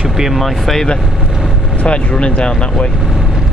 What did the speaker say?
Should be in my favour. Tide's running down that way.